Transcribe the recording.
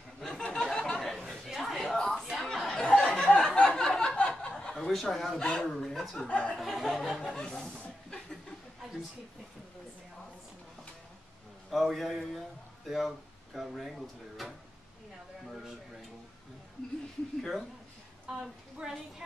Yeah. I wish I had a better answer about that. I don't know anything about that. I just keep thinking of those animals in Ohio. Oh, yeah. They all got wrangled today, right? No, they're on your shirt. Murdered, wrangled. Yeah. Carol? Were any